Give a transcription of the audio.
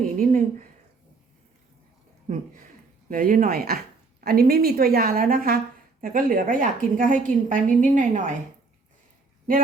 อีกนิดนึง เหลืออยู่หน่อยอ่ะ อันนี้ไม่มีตัวยาแล้วนะคะ แต่ก็เหลือก็อยากกินก็ให้กินไปนิดๆหน่อยๆ